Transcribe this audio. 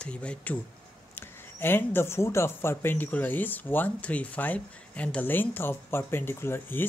3 by 2. And the foot of perpendicular is 135 and the length of perpendicular is